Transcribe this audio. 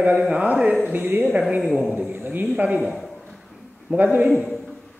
කලින් ආර්ය සීලය රකින්නේ කොහොමද කියලා ගිහින් රකින්නවා. මොකද්ද වෙන්නේ?